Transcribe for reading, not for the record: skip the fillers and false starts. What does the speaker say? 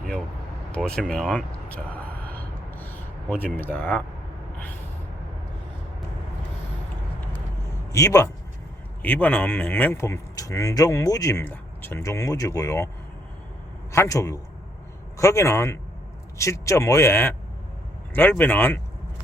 여기 보시면 자, 무지입니다. 2번은 맹맹품 전종무지입니다. 전종무지고요. 한촉이고 크기는 7.5에 넓이는